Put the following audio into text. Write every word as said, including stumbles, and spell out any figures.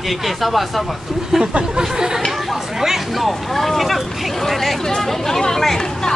Okay, okay, sabar, sabar. Wet no. You cannot pick like that. It's flat.